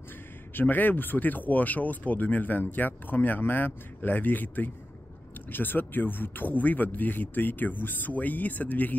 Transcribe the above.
J'aimerais vous souhaiter trois choses pour 2024. Premièrement, la vérité. Je souhaite que vous trouviez votre vérité, que vous soyez cette vérité.